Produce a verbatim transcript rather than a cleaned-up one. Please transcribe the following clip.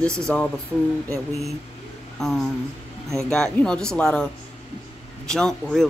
This is all the food that we um, had got. You know, just a lot of junk, really.